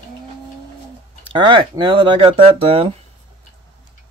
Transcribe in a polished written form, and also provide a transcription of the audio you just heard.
Alright, now that I got that done,